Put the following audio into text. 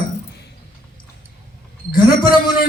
Ganapuram.